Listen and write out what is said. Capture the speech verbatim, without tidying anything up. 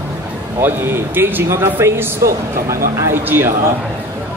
可以記住我嘅 Facebook 同埋我 I G 啊。